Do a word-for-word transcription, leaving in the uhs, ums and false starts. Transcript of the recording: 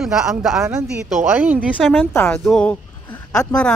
Nga ang daanan dito ay hindi sementado. At marami